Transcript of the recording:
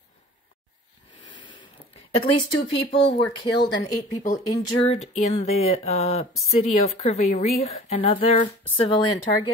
At least 2 people were killed and 8 people injured in the city of Kryvyi Rih, another civilian target.